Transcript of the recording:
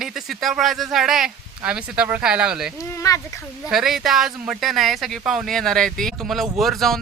इथं सीताफळाचं झाड आहे, आम्ही सीताफळ खायला लागलोय. माझं खाऊन झालं. खरं इथं आज मटण आहे, सगळी पाहुणे येणार आहे ती. तुम्हाला वर जाऊन.